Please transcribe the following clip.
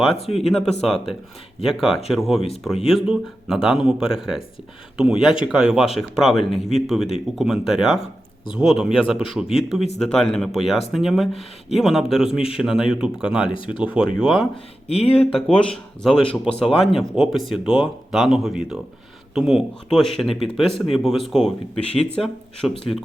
І написати, яка черговість проїзду на даному перехресті. Тому я чекаю ваших правильних відповідей у коментарях. Згодом я запишу відповідь з детальними поясненнями, і вона буде розміщена на YouTube каналі Світлофор.ua, і також залишу посилання в описі до даного відео. Тому, хто ще не підписаний, обов'язково підпишіться, щоб слідкувати.